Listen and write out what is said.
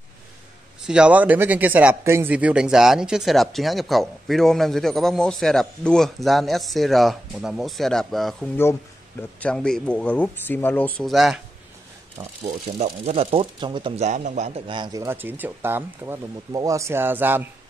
Xin chào bác đến với kênh Kia Xe Đạp, kênh review đánh giá những chiếc xe đạp chính hãng nhập khẩu. Video hôm nay giới thiệu các bác mẫu xe đạp đua Giant SCR, một là mẫu xe đạp khung nhôm được trang bị bộ group Shimano Soza. Đó, bộ chuyển động rất là tốt trong cái tầm giá đang bán tại cửa hàng chỉ có là 9,8 triệu. Các bác được một mẫu xe gian.